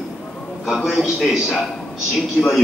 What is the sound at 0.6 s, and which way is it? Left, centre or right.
Speech, centre.